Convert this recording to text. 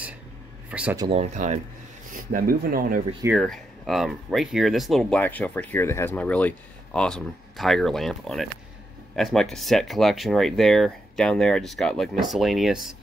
For such a long time. Now moving on over here, right here, this little black shelf right here that has my really awesome tiger lamp on it. That's my cassette collection right there. Down there, I just got like miscellaneous.